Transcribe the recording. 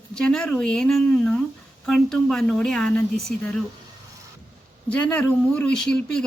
ಜನರು ಏನನ್ನು ಕಣ್ತುಂಬ ನೋಡಿ ಆನಂದಿಸಿದರು? ಜನರು ಮೂರು ಶಿಲ್ಪಿಗಳ.